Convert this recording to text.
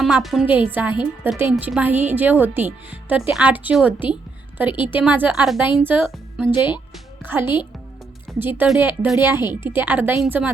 मापून घ्यायचं आहे. तर त्यांची बाही जे होती तर ती 8ची होती. तर इथे माझं अर्धा इंच म्हणजे खाली जी धडी आहे तिथे अर्धा इंच.